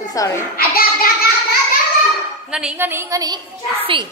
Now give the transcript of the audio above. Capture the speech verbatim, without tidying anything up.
Sorry. Ngân ý, Ngân ý, Ngân ý. See.